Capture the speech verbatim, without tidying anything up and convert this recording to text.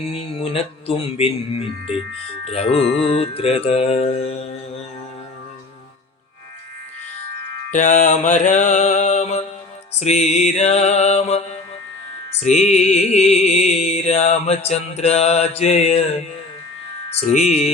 മുനത്തുമ്പിന്റെ രൗദ്രത. Rama Rama Sreerama Sri Ramachandra Jaya Shri.